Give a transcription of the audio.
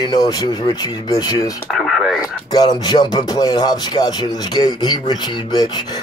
Knows who's Richie's bitch is. Two Fangs. Got him jumping, playing hopscotch at his gate. He Richie's bitch.